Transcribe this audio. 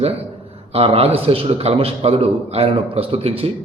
ఆ రాజశ్రేష్ఠుడు కల్మషపాదుడు ఆయనను ప్రస్తుతించి.